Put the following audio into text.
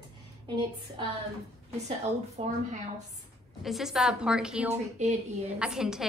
And it's just an old farmhouse. Is this by Park Hill? It is. I can tell.